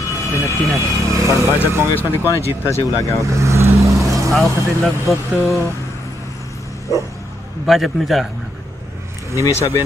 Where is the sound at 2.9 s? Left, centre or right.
Left.